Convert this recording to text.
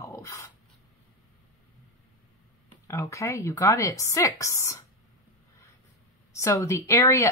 Okay, you got it, 6. So the area